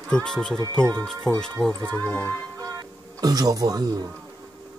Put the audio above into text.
Fix those other buildings first, wherever they are. It's over here.